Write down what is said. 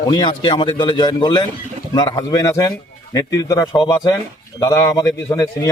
উনি আজকে আমাদের দলে জয়েন করলেন। ওনার হাজবেন্ড আছেন, নেতৃত্বরা সব আছেন, দাদা আমাদের পিছনে সিনিয়র।